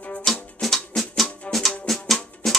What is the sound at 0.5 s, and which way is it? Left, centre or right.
Music, centre.